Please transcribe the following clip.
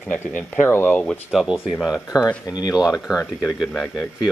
Connected in parallel, which doubles the amount of current, and you need a lot of current to get a good magnetic field.